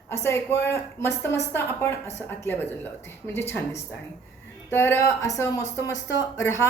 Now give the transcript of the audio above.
असं एकूण मस्त मस्त आपण असं आतल्या बाजूला लावते म्हणजे छान दिसतं. आणि तर असं मस्त मस्त राहा.